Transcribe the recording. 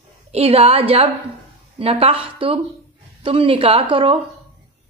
इज़ा जब, नकाहतुम तुम निकाह करो।